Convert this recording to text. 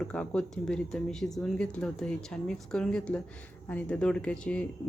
दोडका, कोथिंबीर इथं मी शिजवून घेतलं होतं. हे छान मिक्स करून घेतलं आणि त्या दोडक्याची.